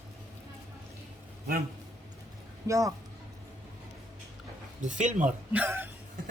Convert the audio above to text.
Vem? Jag. Du filmar?